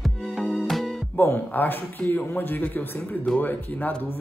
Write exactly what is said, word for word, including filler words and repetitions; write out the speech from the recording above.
Bom, acho que uma dica que eu sempre dou é que, na dúvida,